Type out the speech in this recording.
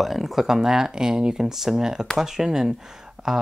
Button. Click on that and you can submit a question, and